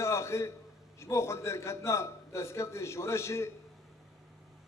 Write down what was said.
Axê ji bo xwedîderketina destkeftên şoreşê.